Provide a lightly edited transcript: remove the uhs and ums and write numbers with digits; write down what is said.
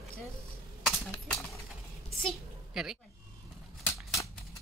Sí. Qué rico.